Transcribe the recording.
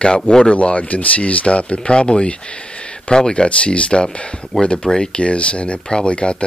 got waterlogged and seized up. It probably got seized up where the brake is, and it probably got